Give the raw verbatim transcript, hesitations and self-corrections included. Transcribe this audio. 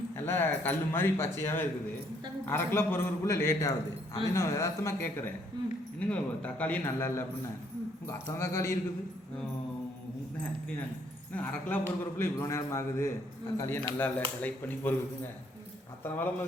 நல்லா கல் மாதிரி பச்சையாகவே இருக்குது. அரை கிலோ பொறுக்கிறதுக்குள்ளே லேட் ஆகுது. அப்படின்னு நான் யதார்த்தமாக கேட்குறேன், என்னங்க தக்காளியே நல்லா இல்லை அப்படின்னு. உங்கள் அத்தனை தக்காளி இருக்குது உம், என்ன அப்படின்னாங்க. என்ன அரை கிலோ பொறுக்கிறதுக்குள்ளே இவ்வளோ நேரம் ஆகுது, தக்காளியே நல்லா இல்லை, செலக்ட் பண்ணி பொறுக்குங்க. அத்தனை வேலை.